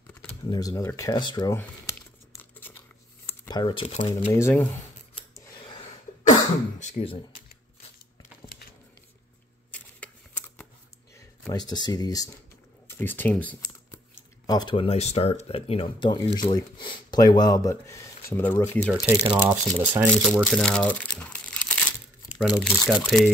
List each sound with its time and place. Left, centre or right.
0.5 s speech: centre
2.6 s tearing: centre
3.3 s speech: centre
4.3 s speech: centre
5.3 s scissors: centre
6.8 s speech: left
9.7 s a sound: centre
11.4 s speech: centre
19.2 s speech: right
19.8 s speech: centre